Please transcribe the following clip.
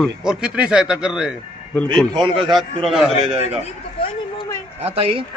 और कितनी सहायता कर रहे हैं। बिल्कुल। फोन के साथ पूरा काम चले जाएगा। आता ही।